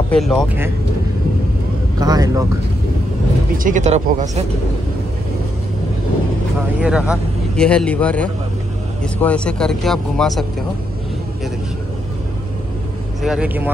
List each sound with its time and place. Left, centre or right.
0.1 s speech: centre
2.0 s speech: centre
3.5 s speech: right
6.8 s speech: centre
13.2 s speech: centre